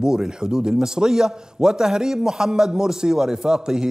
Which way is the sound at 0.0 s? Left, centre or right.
Centre.